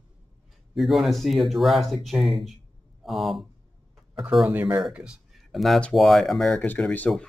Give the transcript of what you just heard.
You're going to see a drastic change occur in the Americas. And that's why America is going to be so